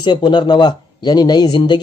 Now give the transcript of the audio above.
इसे पुनर्नवा यानी नई जिंदगी।